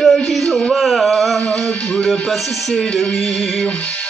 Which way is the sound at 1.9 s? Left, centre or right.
Centre.